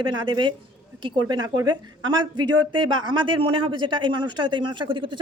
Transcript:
না দেবে, কি করবে না করবে। আমার ভিডিওতে বা আমাদের মনে হবে যেটা এই মানুষটা হয়তো এই মানুষটা ক্ষতি করতে।